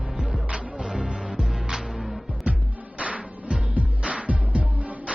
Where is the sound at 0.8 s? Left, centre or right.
Centre.